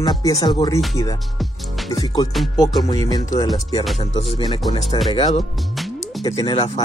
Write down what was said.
Una pieza algo rígida, dificulta un poco el movimiento de las piernas, entonces viene con este agregado que tiene la